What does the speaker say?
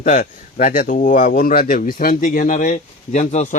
राज्यात वरुणराजा विश्रांती घेणार आहे. ज्यांचं.